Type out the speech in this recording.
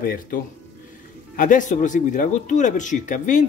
Aperto. Adesso proseguite la cottura per circa 20.